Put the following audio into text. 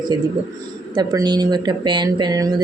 রেখে দিব। তারপর নিয়ে নিব একটা প্যানের মধ্যে।